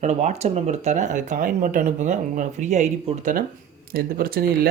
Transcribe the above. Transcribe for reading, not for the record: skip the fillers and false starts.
என்னோடய WhatsApp number தரேன், அது காயின் மட்டும் அனுப்புங்க. உங்களுக்கு ஃப்ரீயாக ஐடி போட்டு தரேன், எந்த பிரச்சனையும் இல்லை.